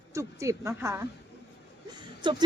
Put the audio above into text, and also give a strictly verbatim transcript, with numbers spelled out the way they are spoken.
จุบจิบนะคะ จุบจิบ